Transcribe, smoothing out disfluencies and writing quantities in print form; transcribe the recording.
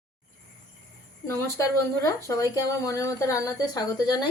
নমস্কার বন্ধুরা, সবাইকে আমার মনের মতো রান্নাতে স্বাগত জানাই।